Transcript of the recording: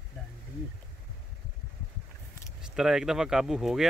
इस तरह एक दफ़ा काबू हो गया।